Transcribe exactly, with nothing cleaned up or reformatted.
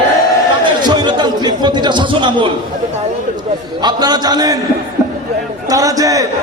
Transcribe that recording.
তাদের স্বৈরতান্ত্রিক প্রতিটা শাসন আমল। আপনারা জানেন, তারা যে।